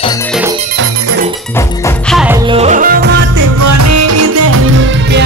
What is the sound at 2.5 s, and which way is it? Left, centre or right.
Music, centre.